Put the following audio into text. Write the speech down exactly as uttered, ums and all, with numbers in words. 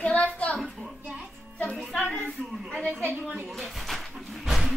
Okay, let's go. So for starters, as I said, you want to do this.